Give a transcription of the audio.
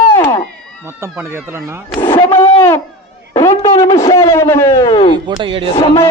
మొత్తం 12 జతలన్నా. సమయం 2 నిమిషాలు ఉన్నది. ఈ పూట 7 జతలు.